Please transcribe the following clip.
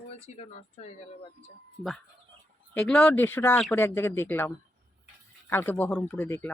ছিল, নষ্ট হয়ে গেল বাচ্চা। বাহ, এগুলো 150 টাকা করে এক জায়গায় দেখলাম, কালকে বহরমপুরে দেখলাম।